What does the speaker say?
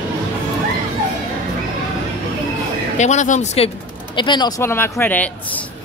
They want to film Scoop. It better not swallow my credits.